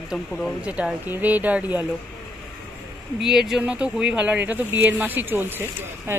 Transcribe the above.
একদম পুরো, যেটা আর কি রেড আর ইয়েলো। বিয়ের জন্য তো খুবই ভালো, আর এটা তো বিয়ের মাসই চলছে।